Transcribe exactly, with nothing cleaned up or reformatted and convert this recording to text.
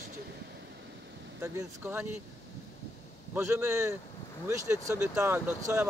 Ciebie. Tak więc, kochani, możemy myśleć sobie tak, no co ja